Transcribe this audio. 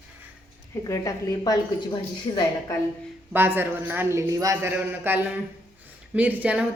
इकडे टाकली पालकाची भाजी शिजायला. काल बाजारवरनं आणलेली. बाजारावरनं काल मिरच्या नव्हत्या.